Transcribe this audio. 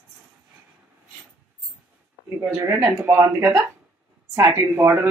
ఇదిగో చూడండి ఎంత బాగుంది కదా, సాటిన్ బార్డర్.